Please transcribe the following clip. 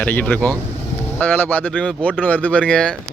இறக்கிட்டு இருக்கோம். வேலை பார்த்துட்டு இருக்கும்போது போட்டுன்னு வருது பாருங்க.